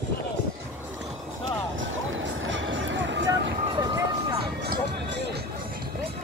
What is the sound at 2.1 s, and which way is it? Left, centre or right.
Music, right.